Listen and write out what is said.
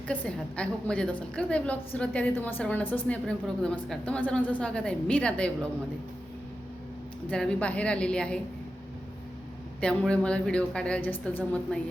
कसे आहात? I hope मजेत असाल. करत आहे ब्लॉग सुरुवात. त्याआधी तुम्हा सर्वांना सस्नेह प्रेमपूर्वक नमस्कार. तुम्हा सर्वांचं स्वागत आहे मी राहते ब्लॉगमध्ये. जरा मी बाहेर आलेली आहे, त्यामुळे मला व्हिडिओ काढायला जास्त जमत नाही.